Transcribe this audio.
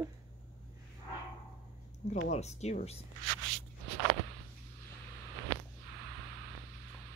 I got a lot of skewers.